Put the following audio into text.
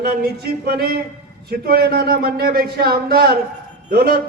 निश्चितपणे शितोळे नाना म्हणण्यापेक्षा आमदार दौलत.